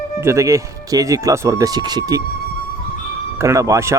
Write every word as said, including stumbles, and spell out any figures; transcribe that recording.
ಜೊತೆಗೆ K G class ವರ್ಗ ಶಿಕ್ಷಕಿ, ಕನ್ನಡ ಭಾಷಾ.